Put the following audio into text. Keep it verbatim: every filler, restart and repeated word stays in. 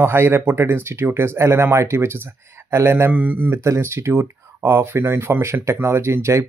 High reputed Institute is L N M I T, which is L N M Mittal Institute of you know Information Technology in Jaipur.